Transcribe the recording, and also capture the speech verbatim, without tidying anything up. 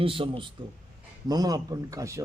समजतो. म्हणून आपण काशी.